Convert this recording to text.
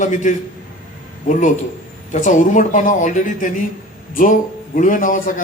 मी ते बोललो होतो, त्याचा उर्मटपणा ऑलरेडी त्यांनी जो गुळवे नावाचा.